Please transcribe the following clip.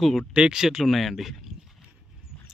Take చెట్లు ఉన్నాయండి.